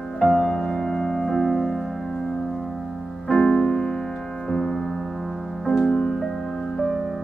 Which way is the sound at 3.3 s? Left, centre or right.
Centre.